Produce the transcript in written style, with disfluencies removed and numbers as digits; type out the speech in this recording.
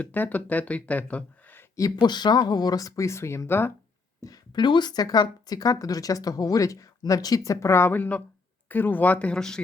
Те-то, те-то і те-то. І пошагово розписуємо. Да? Плюс ці карти дуже часто говорять, навчіться правильно керувати грошима.